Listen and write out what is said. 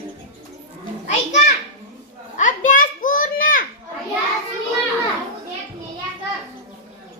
ऐका, अभ्यास पूर्ण.